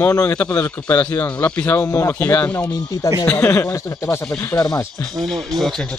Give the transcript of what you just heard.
Mono en etapa de recuperación. Lo ha pisado un mono gigante. Una humintita negra, a ver, con esto te vas a recuperar más.